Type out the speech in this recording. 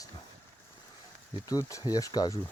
І тут, я ж кажу,